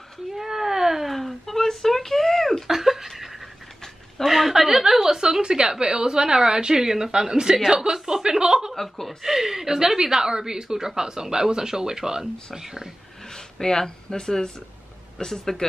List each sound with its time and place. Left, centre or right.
0.3 s a sound: centre
1.0 s a sound: centre
2.7 s laughter: centre
4.3 s a woman's voice: centre
5.2 s a woman's voice: right
8.8 s speech: centre
9.2 s a woman's voice: centre
13.3 s speech: centre